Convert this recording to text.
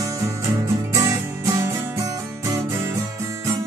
(no speech)